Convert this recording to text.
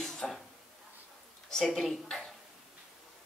Cédric.